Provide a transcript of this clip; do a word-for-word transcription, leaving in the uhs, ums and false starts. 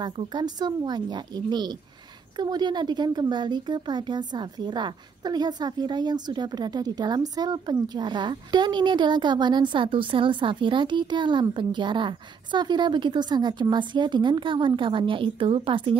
Melakukan semuanya ini. Kemudian adegan kembali kepada Safira. Terlihat Safira yang sudah berada di dalam sel penjara. Dan ini adalah kawanan satu sel Safira di dalam penjara. Safira begitu sangat cemas ya dengan kawan-kawannya itu. Pastinya.